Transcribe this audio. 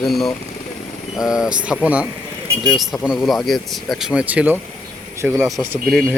বিভিন্ন স্থাপনা, যে স্থাপনাগুলো আগে একসময় ছিল সেগুলো আস্তে আস্তে বিলীন হয়ে।